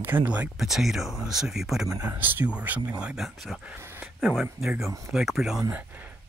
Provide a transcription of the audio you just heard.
Kind of like potatoes if you put them in a stew or something like that. So anyway, there you go. Lycoperdon.